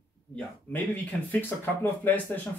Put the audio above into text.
Yeah, maybe we can fix a couple of PlayStation